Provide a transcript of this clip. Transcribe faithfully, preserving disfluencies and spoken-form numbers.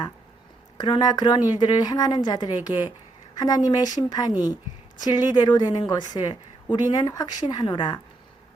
그러나 그런 일들을 행하는 자들에게 하나님의 심판이 진리대로 되는 것을 우리는 확신하노라.